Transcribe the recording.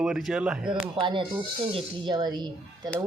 वरच्याला आहे. गरम पाण्यात उपसून घेतली ज्वारी त्याला.